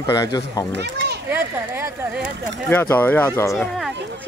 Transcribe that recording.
本来就是红的。要走了，要走了，要走了。要走了，要走了。